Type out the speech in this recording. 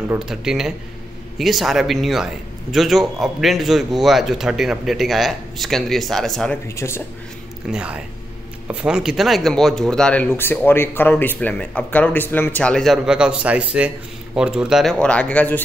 Android 13 है, ये सारे अभी न्यू आए। जो जो अपडेट जो हुआ है, जो 13 अपडेटिंग आया है, उसके अंदर ये सारे सारे फीचर्स नए आए। अब फ़ोन कितना एकदम बहुत जोरदार है लुक से। और ये कर्व डिस्प्ले में, अब कर्व डिस्प्ले में 40,000 रुपये का साइज से और जोरदार है। और आगे का जो